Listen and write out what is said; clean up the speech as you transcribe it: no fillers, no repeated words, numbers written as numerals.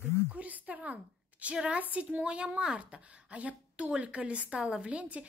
Какой ресторан? Вчера 7 марта, а я только листала в ленте.